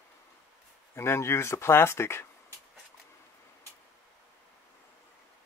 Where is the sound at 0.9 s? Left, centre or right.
Left.